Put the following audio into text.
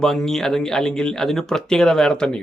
ഭംഗി അല്ലെങ്കിൽ അതിന് പ്രത്യേകത വേറെ തന്നെ.